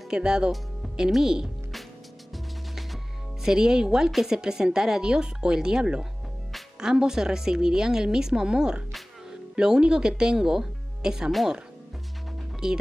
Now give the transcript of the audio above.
Quedado en mí. Sería igual que se presentara Dios o el diablo. Ambos recibirían el mismo amor. Lo único que tengo es amor. Y